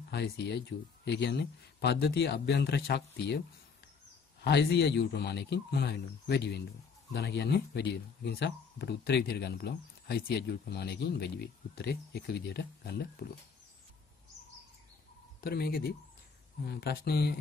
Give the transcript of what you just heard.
600 joule. ඒ කියන්නේ පද්ධතියේ අභ්‍යන්තර ශක්තිය 600 ජූල් ප්‍රමාණයකින් මොනවා වෙන්න ඕන? වැඩි වෙන්න ඕන. ධන කියන්නේ වැඩි වෙනවා. ඒ නිසා අපිට උත්තරේ විදිහට ගන්න පුළුවන් 600 ජූල් ප්‍රමාණයකින් වැඩි වේ. උත්තරේ එක විදිහට ගන්න පුළුවන්. ඒතර මේකෙදි ප්‍රශ්නේ.